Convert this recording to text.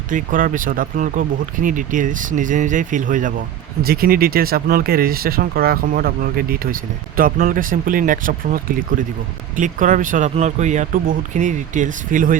Click কৰাৰ পিছত আপোনালোকৰ বহুতখিনি ডিটেইলছ নিজে নিজেই ফিল হৈ যাব, যিখিনি ডিটেইলছ আপোনালোকে ৰেজিষ্ট্ৰেশ্যন কৰাৰ সময়ত আপোনালোকে দি থৈছিলে। তো আপোনালোকে চিম্পলি নেক্সট অপশ্যনত ক্লিক কৰি দিব। ক্লিক কৰাৰ পিছত আপোনালোকৰ ইয়াতো বহুতখিনি ডিটেইলছ ফিল হৈ।